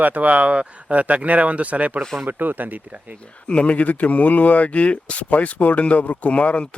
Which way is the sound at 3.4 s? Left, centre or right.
Left.